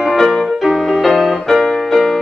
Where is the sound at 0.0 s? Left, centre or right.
Centre.